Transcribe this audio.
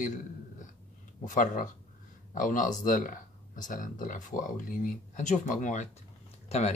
مفرغ أو ناقص ضلع، مثلا ضلع فوق أو اليمين. هنشوف مجموعة تمارين.